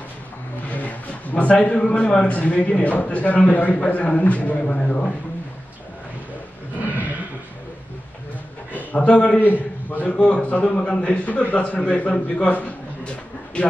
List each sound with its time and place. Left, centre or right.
0.7 s a man's voice: left
6.9 s a sound: right
8.7 s a man's voice: left
9.4 s a man's voice: left
12.4 s a man's voice: left